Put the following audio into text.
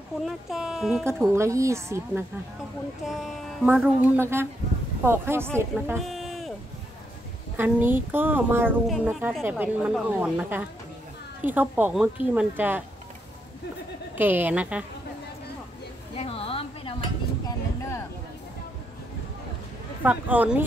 ขอบคุณนะเจ้า อันนี้ก็ถุงละ20นะคะ ขอบคุณเจ้า มารุมนะคะ ปอกให้เสร็จนะคะ อันนี้ก็มารุมนะคะ แต่เป็นมันอ่อนนะคะ ที่เขาปอกเมื่อกี้มันจะแก่นะคะ ยายหอมไปเอามาจิ้มแกนนึงเด้อ ฝักอ่อนนี่